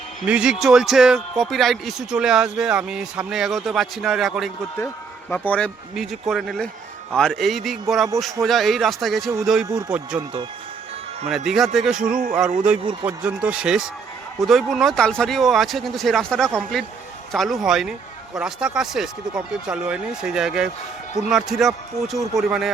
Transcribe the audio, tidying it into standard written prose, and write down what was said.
Music চলছে, copyright issue চলে আসবে, আমি সামনে এগোতে পারছি না রেকর্ডিং করতে, বা পরে মিউজিক করে নিলে। আর এই দিক বরাবর সোজা এই রাস্তা গেছে উদয়পুর পর্যন্ত, মানে দীঘা থেকে শুরু আর উদয়পুর পর্যন্ত শেষ। উদয়পুর নয়, তালসারিও আছে, কিন্তু সেই রাস্তাটা কমপ্লিট চালু হয়নি। রাস্তা কাজ শেষ কিন্তু কমপ্লিট চালু হয়নি। সেই জায়গায় পুণ্যার্থীরা প্রচুর পরিমাণে।